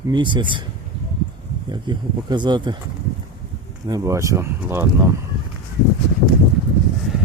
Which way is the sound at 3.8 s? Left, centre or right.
Centre.